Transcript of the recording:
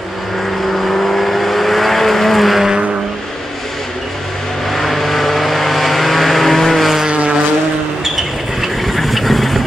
(no speech)